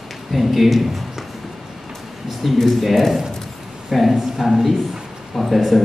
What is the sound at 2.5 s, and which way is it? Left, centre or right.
A man's voice, centre.